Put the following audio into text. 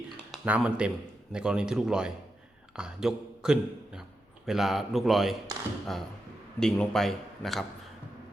น้ำมันเต็มในกรณีที่ลูกลอย ยกขึ้นนะครับเวลาลูกลอย ดิ่งลงไปนะครับ